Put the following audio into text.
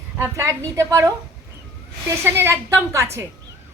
Flat নিতে পারো, স্টেশনের একদম কাছে।